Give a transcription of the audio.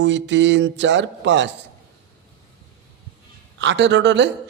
3 4 5। 8-এর road হলে।